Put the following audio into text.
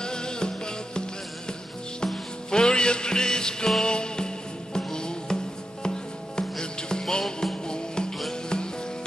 About the past, for yesterday's gone, and tomorrow won't last.